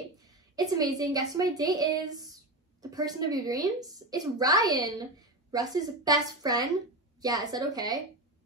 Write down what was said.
It's amazing. Guess who my date is? The person of your dreams? It's Ryan, Russ's best friend. Yeah, is that okay?